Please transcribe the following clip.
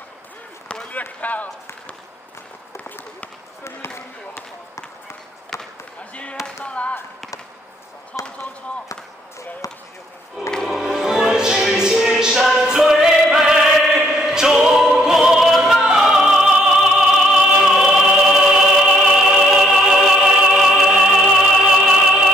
我裂开了。杨新宇上来，冲冲冲！万水千山最美中国。